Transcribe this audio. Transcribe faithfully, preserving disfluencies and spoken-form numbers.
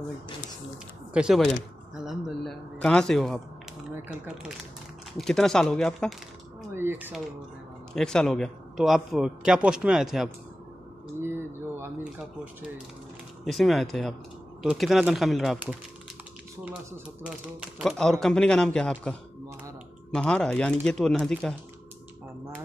कैसे हो भाईजान? अल्हम्दुलिल्लाह। कहाँ से हो आप? मैं कलकत्ता से। कितना साल हो गया आपका? एक साल हो गया। एक साल हो गया। तो आप क्या पोस्ट में आए थे आप? ये जो अमील का पोस्ट है इसी में आए थे आप। तो कितना तनख्वाह मिल रहा है आपको? सोलह सौ सत्रह सौ। और कंपनी का नाम क्या है आपका? महारा। महारा, यानी ये तो नहदी का है।